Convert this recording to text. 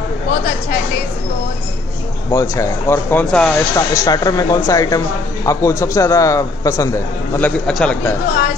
बहुत अच्छा है टेस्ट, बहुत बहुत अच्छा है। और कौन सा स्टार्टर में कौन सा आइटम आपको सबसे ज़्यादा पसंद है, मतलब कि अच्छा लगता है? तो आज।